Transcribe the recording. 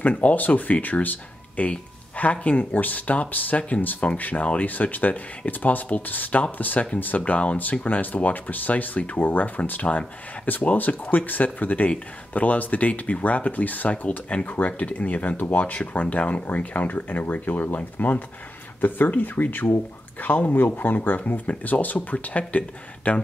It also features a hacking or stop seconds functionality such that it's possible to stop the second subdial and synchronize the watch precisely to a reference time, as well as a quick set for the date that allows the date to be rapidly cycled and corrected in the event the watch should run down or encounter an irregular length month. The 33 jewel column wheel chronograph movement is also protected down